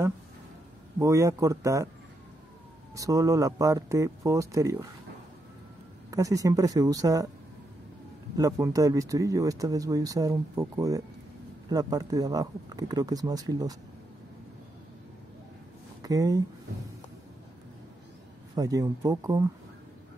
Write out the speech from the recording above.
Voy a cortar solo la parte posterior. Casi siempre se usa la punta del bisturí. Yo esta vez voy a usar un poco de la parte de abajo porque creo que es más filosa. Ok, fallé un poco.